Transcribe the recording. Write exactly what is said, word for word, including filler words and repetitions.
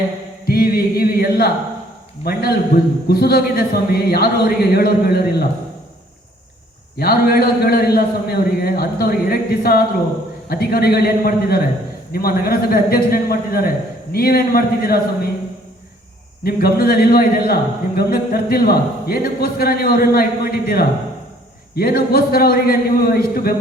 TV ಗಿವಿ ಎಲ್ಲ ಮಣ್ಣಲ್ಲಿ ಬು- ಕುಸಿದೋಗಿದೆ ಸ್ವಾಮಿ. ಯಾರು ಅವರಿಗೆ ಹೇಳೋರು ಕೇಳೋರಿಲ್ಲ, ಯಾರು ಹೇಳೋರು ಕೇಳೋರಿಲ್ಲ ಸ್ವಾಮಿ ಅವರಿಗೆ. ಅಂಥವ್ರಿಗೆ ಎರಡು ದಿವಸ ಆದರೂ ಅಧಿಕಾರಿಗಳು ಏನು ಮಾಡ್ತಿದ್ದಾರೆ? ನಿಮ್ಮ ನಗರಸಭೆ ಅಧ್ಯಕ್ಷರು ಏನು ಮಾಡ್ತಿದ್ದಾರೆ? ನೀವೇನು ಮಾಡ್ತಿದ್ದೀರಾ ಸ್ವಾಮಿ? ನಿಮ್ಮ ಗಮನದಲ್ಲಿ ಇಲ್ವಾ ಇದೆಲ್ಲ? ನಿಮ್ಮ ಗಮನಕ್ಕೆ ತರ್ತಿಲ್ವಾ? ಏನಕ್ಕೋಸ್ಕರ ನೀವು ಅವರನ್ನ ಇಟ್ಕೊಂಡಿದ್ದೀರಾ? ಏನಕ್ಕೋಸ್ಕರ ಅವರಿಗೆ ನೀವು ಇಷ್ಟು ಬೆಂಬಲ?